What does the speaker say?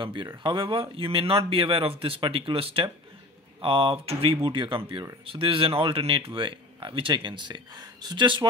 Computer. However, you may not be aware of this particular step to reboot your computer. So this is an alternate way, which I can say. So just